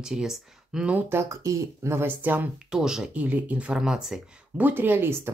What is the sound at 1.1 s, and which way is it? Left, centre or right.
Speech, right.